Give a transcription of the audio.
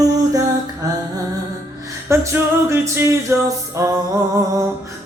보다가 반쪽을 찢어서.